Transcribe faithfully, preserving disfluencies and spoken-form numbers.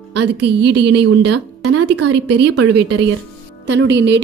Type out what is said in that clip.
அதுக்கு ஈடு இணை உண்டா? தனாதிகாரி பெரிய பழுவேட்டரையர் தன்னுடைய நெடி